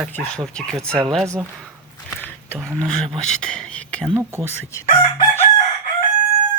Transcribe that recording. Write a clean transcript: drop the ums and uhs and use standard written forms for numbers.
Йшло тільки оце лезо, то воно вже, бачите, яке, ну, косить. Там.